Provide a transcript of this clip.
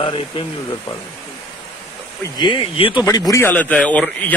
ATM नहीं उधर पा रहे। ये तो बड़ी बुरी हालत है। और।